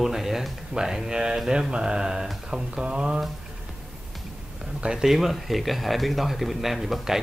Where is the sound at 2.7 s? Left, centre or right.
Centre.